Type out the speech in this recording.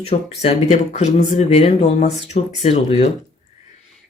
Çok güzel. Bir de bu kırmızı biberin dolması çok güzel oluyor.